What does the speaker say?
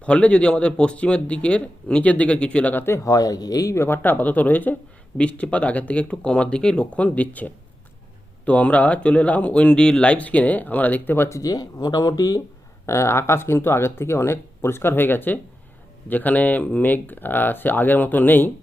ফলে যদি আমাদের পশ্চিমের দিকের নিচের দিকের কিছু এলাকাতে হয় আর কি, এই ব্যাপারটা আপাতত রয়েছে। বৃষ্টিপাত আগের থেকে একটু কমার দিকেই লক্ষণ দিচ্ছে। তো আমরা চলে এলাম উইন্ডি লাইভ স্ক্রিনে। আমরা দেখতে পাচ্ছি যে মোটামুটি আকাশ কিন্তু আগের থেকে অনেক পরিষ্কার হয়ে গেছে, যেখানে মেঘ সে আগের মতো নেই।